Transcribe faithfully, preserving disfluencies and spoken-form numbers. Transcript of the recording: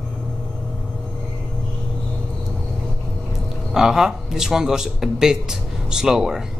Aha, this one goes a bit slower.